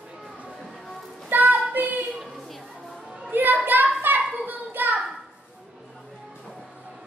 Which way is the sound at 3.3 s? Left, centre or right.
Right.